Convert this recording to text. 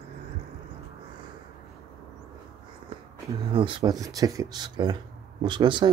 That's where the tickets go. I was going to say,